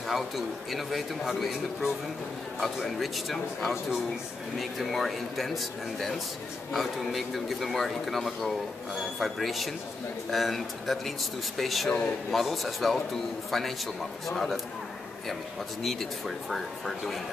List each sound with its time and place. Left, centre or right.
0.1 s speech: centre
15.8 s speech: centre